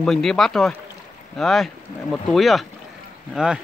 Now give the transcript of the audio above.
Mình đi bắt thôi. Đây, một túi rồi. Đây.